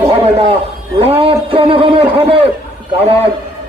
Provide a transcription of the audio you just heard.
হবে না, লাভ জনগণের হবে। কারণ।